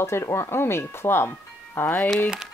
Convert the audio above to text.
Or Umi, plum. I